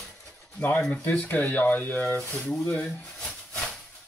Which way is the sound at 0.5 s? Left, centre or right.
Left.